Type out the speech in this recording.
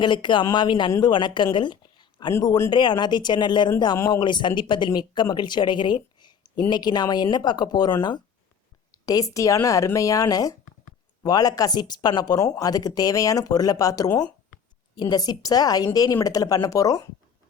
உங்களுக்கு அம்மாவின் அன்பு வணக்கங்கள். அன்பு ஒன்றே அனாதை சேனல்லேருந்து அம்மா உங்களை சந்திப்பதில் மிக்க மகிழ்ச்சி அடைகிறேன். இன்றைக்கி நாம் என்ன பார்க்க போகிறோன்னா, டேஸ்டியான அருமையான வாழைக்காய் சிப்ஸ் பண்ண போகிறோம். அதுக்கு தேவையான பொருளை பார்த்துருவோம். இந்த சிப்ஸை 5 நிமிடத்தில் பண்ண போகிறோம்.